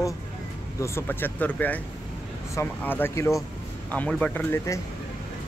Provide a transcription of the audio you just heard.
275 रुपये है। सम आधा kilo Amul butter लेते।